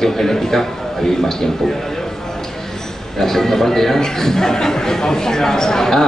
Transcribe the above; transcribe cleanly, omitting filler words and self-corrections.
Genética a vivir más tiempo. La segunda parte era... Ah,